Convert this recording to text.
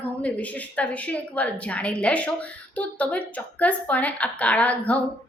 ઘઉંની વિશેષતા વિશે એકવાર જાણી લેશો તો તમે ચોક્કસપણે આ કાળા ઘઉં.